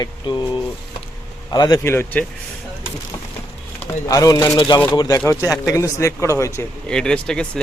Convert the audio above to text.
একটু আলাদা ফিল হচ্ছে। আরও অন্যান্য জামা কাপড় দেখা হচ্ছে। একটা কিন্তু সিলেক্ট করা হয়েছে, এই ড্রেসটাকে।